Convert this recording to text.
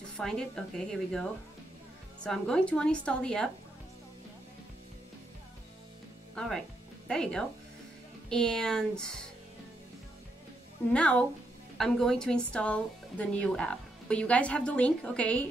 To find it. Okay, here we go. So I'm going to uninstall the app. All right, there you go. And now I'm going to install the new app. You guys have the link, okay?